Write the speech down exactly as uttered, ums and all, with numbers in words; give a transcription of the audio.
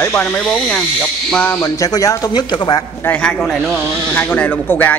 Bảy ba năm bảy bốn nha. Gặp mình sẽ có giá tốt nhất cho các bạn. Đây hai con này nó, hai con này là một con gà.